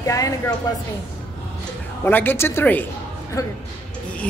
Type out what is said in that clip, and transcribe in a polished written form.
Guy and a girl plus me. When I get to three, Okay.